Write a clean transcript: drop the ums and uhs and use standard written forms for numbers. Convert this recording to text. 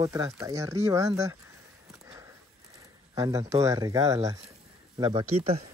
Otra hasta ahí arriba anda. Andan todas regadas las vaquitas.